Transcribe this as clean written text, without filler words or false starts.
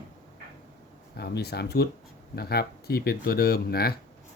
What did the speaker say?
มี 3 ชุดนะครับที่เป็นตัวเดิมนะ